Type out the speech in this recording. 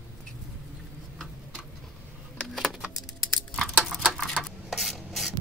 (no speech)